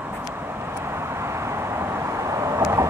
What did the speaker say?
(no speech)